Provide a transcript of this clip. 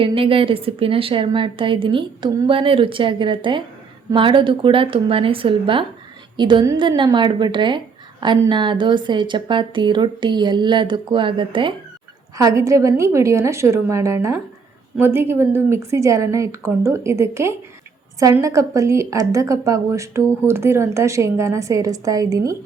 ಎಣ್ಣೆಗಾಯಿ ರೆಸಿಪಿನ ಶೇರ್ ಮಾಡ್ತಾ ಇದ್ದೀನಿ. ತುಂಬಾ ರುಚಿಯಾಗಿರುತ್ತೆ, ಮಾಡೋದು ಕೂಡ ತುಂಬಾ ಸುಲಭ. ಇದೊಂದನ್ನು ಮಾಡಿಬಿಟ್ರೆ ಅನ್ನ, ದೋಸೆ, ಚಪಾತಿ, ರೊಟ್ಟಿ ಎಲ್ಲದಕ್ಕೂ ಆಗುತ್ತೆ. ಹಾಗಿದ್ರೆ ಬನ್ನಿ ವಿಡಿಯೋನ ಶುರು ಮಾಡೋಣ. ಮೊದಲಿಗೆ ಒಂದು ಮಿಕ್ಸಿ ಜಾರನ್ನು ಇಟ್ಕೊಂಡು ಇದಕ್ಕೆ ಸಣ್ಣ ಕಪ್ಪಲ್ಲಿ ಅರ್ಧ ಕಪ್ ಆಗುವಷ್ಟು ಹುರಿದಿರುವಂಥ ಶೇಂಗಾನ ಸೇರಿಸ್ತಾ ಇದ್ದೀನಿ.